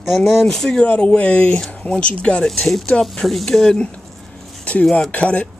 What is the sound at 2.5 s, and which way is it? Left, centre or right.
Speech, centre.